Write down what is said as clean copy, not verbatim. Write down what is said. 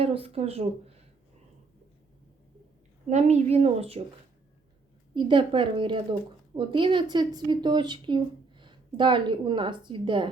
Розкажу. На мій віночок іде перший рядок 11 цвіточків. Далі у нас йде.